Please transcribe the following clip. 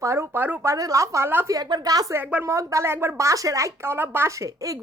পারু পারু পারু লাফা লাফি, একবার গাছে, একবার মগডালে, একবার বাঁশের আইকাওয়ালা বাঁশে।